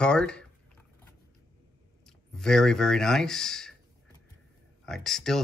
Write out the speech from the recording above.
Card. Very, very nice. I'd still